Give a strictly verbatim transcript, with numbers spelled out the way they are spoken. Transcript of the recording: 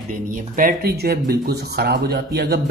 देनी है। बैटरी जो है बिल्कुल से ख़राब हो जाती है। अगर।